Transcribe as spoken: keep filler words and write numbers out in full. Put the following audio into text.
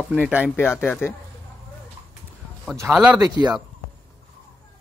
अपने टाइम पे आते आते। और झालर देखिए आप।